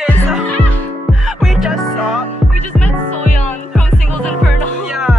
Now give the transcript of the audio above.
We just saw. We just met Soyeon from Singles Inferno. Yeah.